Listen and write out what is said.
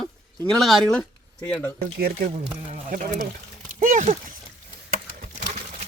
ഇങ്ങനെയുള്ള കാര്യങ്ങൾ ചെയ്യേണ്ടത്. കേറി കേറി.